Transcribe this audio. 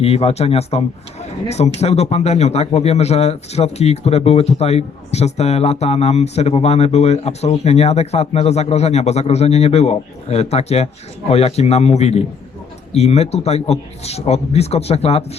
I walczenia z tą pseudopandemią, tak? Bo wiemy, że środki, które były tutaj przez te lata nam serwowane, były absolutnie nieadekwatne do zagrożenia, bo zagrożenie nie było takie, o jakim nam mówili. I my tutaj od blisko 3 lat.